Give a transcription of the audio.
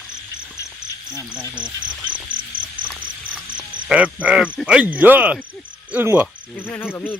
น้ำได้เลย เอฟ เอฟ เอ้ย เยอะ อึ้งบ่ อยู่เฮือนเฮาก็มี